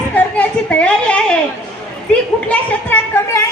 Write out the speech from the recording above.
करण्याची तयारी आहे. ती कुठल्या क्षेत्रात कमी आहे?